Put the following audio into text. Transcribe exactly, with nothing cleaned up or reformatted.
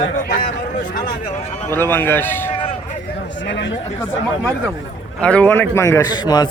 বড় পাঙ্গাস, আরো অনেক পাঙ্গাস মাছ।